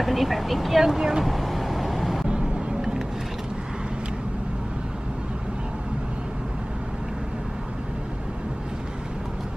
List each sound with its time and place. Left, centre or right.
0.0 s speech: centre
0.8 s speech: centre
1.2 s vehicle: centre